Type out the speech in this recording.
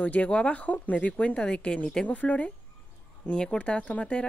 Llego abajo, me doy cuenta de que ni tengo flores, ni he cortado las tomateras.